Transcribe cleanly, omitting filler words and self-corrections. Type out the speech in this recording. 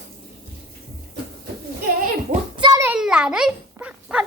이제 모짜렐라를 팍팍.